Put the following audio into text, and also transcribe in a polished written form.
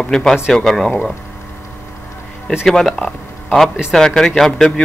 अपने पास सेव करना होगा। इसके बाद आप इस तरह करें कि आप